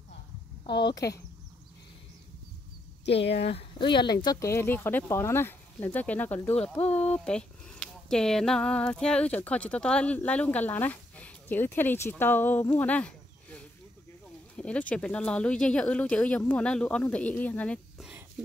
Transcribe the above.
Ok. Chị ư giờ lần cho cái đi khỏi đây bỏ nó nè, lần cho cái nó còn đu là bố bé. Chị nó theo ư chỉ khó chỉ to to lại luôn gần là nè, chị ư theo đi chỉ tàu mua nè. Lúc chị bên nó lo lúc giờ ư lúc chị ư giờ mua nè, lúc ông thì ư giờ này.